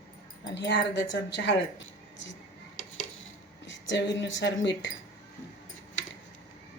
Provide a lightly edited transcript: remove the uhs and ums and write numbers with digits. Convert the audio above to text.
आणि हे अर्धा चमचा हळद, चवीनुसार मीठ.